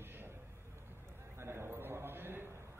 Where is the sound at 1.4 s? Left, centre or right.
Right.